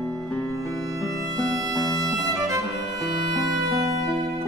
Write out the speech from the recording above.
(no speech)